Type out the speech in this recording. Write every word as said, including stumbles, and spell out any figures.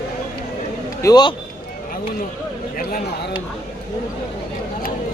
ಇವು? ಅವನು ಎಲ್ಲ ಆರು.